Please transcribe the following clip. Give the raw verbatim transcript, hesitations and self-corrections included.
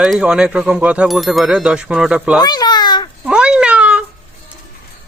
অনেক রকম কথা বলতে পারে, দশ পনেরোটা প্লাস। ময়না।